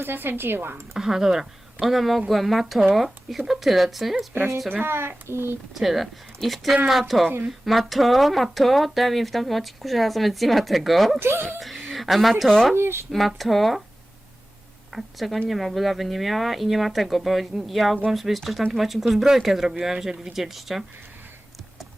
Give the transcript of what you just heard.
Zasadziłam. Aha, dobra. Ona mogła, ma to i chyba tyle, co nie? Sprawdź sobie. Ta i Tyle. I w tym ma to. Tym. Ma to, ma to. Dałem jej w tamtym odcinku żelazo, więc nie ma tego. A ma to, Śmiesznie. ma to. A tego nie ma, bo lawy nie miała i nie ma tego, bo ja ogółem sobie jeszcze w tamtym odcinku zbrojkę zrobiłem, jeżeli widzieliście.